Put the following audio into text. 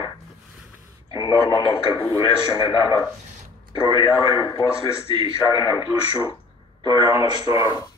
Normalno kad budu rešene nama provejavaju u podsvesti i hrane nam dušu. To je ono što